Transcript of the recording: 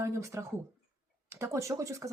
Страху. Так от, що хочу сказати.